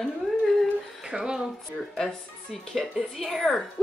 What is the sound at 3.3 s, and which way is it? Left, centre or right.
Speech, centre.